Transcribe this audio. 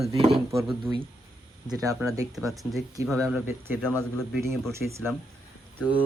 Breeding পর্ব 2, যেটা আপনারা দেখতে পাচ্ছেন যে কিভাবে আমরা জেব্রা মাছগুলো ব্রিডিংয়ে বসিয়েছিলাম। তো।